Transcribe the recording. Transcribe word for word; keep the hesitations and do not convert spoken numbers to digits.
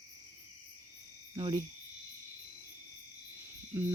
ನೋಡಿ.